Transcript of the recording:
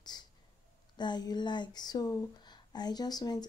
that you like. So I just went